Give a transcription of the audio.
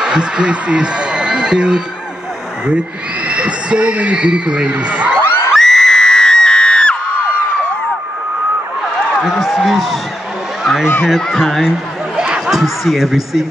This place is filled with so many beautiful ladies. I just wish I had time to see everything.